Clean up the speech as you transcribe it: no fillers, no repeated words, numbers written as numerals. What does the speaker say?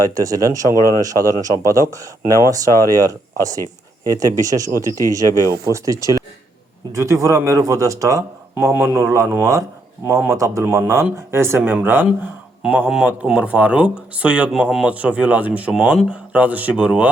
দায়িত্বে ছিলেন সংগঠনের সাধারণ সম্পাদক নেওয়াজ শাহরিয়ার আসিফ। এতে বিশেষ অতিথি হিসেবে উপস্থিত ছিলেন জ্যোতি ফোরামের উপদেষ্টা Mohammad Nurul Anwar, Mohammad Abdul Mannan, SM Imran, Mohammad Umar Faruk, Syed Mohammad Shafiul Azim Suman, Rajashree Barua.